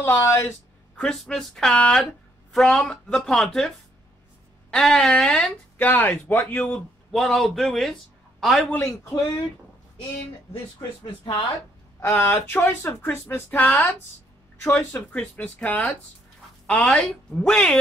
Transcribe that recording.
Personalized Christmas card from the Pontiff. And guys, what I'll do is I will include in this Christmas card choice of Christmas cards. I will.